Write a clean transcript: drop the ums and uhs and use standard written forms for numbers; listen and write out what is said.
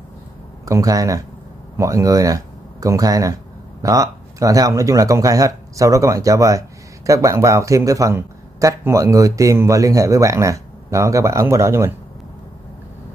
Công khai nè, mọi người nè, công khai nè. Đó, các bạn thấy không? Nói chung là công khai hết. Sau đó các bạn trở về, các bạn vào thêm cái phần cách mọi người tìm và liên hệ với bạn nè. Đó, các bạn ấn vào đó cho mình.